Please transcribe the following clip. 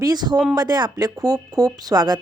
बीस होममध्ये आपले खूप खूप स्वागत.